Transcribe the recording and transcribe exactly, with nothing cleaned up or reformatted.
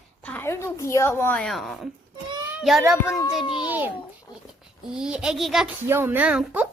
발도 귀여워요. 여러분들이 이, 이 애기가 귀여우면 꼭.